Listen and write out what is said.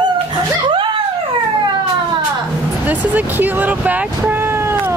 This is a cute little background.